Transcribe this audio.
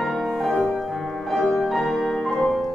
(no speech)